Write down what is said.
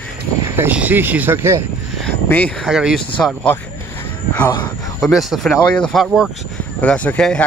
As you see, she's okay. Me, I got to use the sidewalk. We missed the finale of the fireworks, but that's okay.